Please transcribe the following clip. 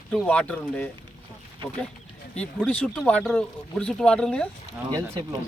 చుట్టూ వాటర్ ఉండే. ఓకే, ఈ గుడి చుట్టూ వాటర్ ఉంది కదా?